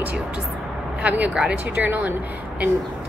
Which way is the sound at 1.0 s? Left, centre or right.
Right.